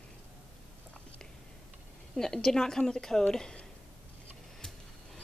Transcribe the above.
No, did not come with a code.